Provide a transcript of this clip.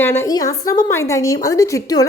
ഈ ആശ്രമം മൈതാനിയും അതിന് ചുറ്റുമുള്ള.